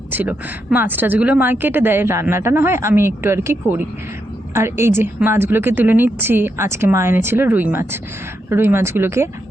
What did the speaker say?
ছিল। মাছ টাছগুলো মা কেটে দেয়, রান্নাটা না হয় আমি একটু আর কি করি। আর এই যে মাছগুলোকে তুলে নিচ্ছি, আজকে মা এনেছিল রুই মাছ। রুই মাছগুলোকে।